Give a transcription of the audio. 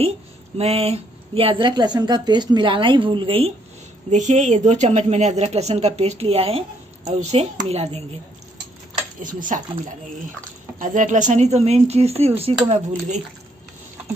मैं ये अदरक लहसुन का पेस्ट मिलाना ही भूल गई। देखिए ये 2 चम्मच मैंने अदरक लहसुन का पेस्ट लिया है और उसे मिला देंगे, इसमें साथ में मिला देंगे। अदरक लहसुन ही तो मेन चीज़ थी, उसी को मैं भूल गई।